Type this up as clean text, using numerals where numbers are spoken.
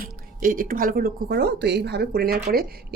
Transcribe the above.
এই একটু ভালো করে লক্ষ্য করো। তো এইভাবে করে নেওয়ার পরে।